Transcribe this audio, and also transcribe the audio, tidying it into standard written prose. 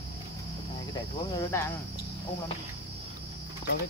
Này, cứ để xuống cho nó ăn. Ôm làm gì? Cho cái.